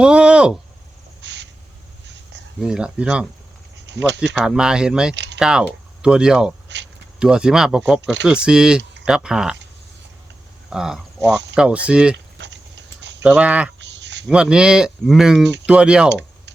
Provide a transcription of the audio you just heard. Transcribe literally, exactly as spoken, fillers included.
นี่ละพี่น้อง งวดที่ผ่านมาเห็นไหมเก้าตัวเดียว ตัวสีมาประกบก็คือสี่กับห้า อ่า ออกเก้าสี่ แต่ว่างวดนี้หนึ่งตัวเดียว